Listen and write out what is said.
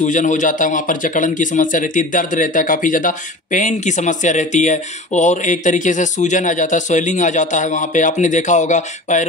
सूजन हो जाता है, वहाँ पर जकड़न की समस्या रहती है, दर्द रहता है, काफ़ी ज़्यादा पेन की समस्या रहती है और एक तरीके से सूजन आ जाता है, स्वेलिंग आ जाता है वहाँ पे। आपने देखा होगा पैरों।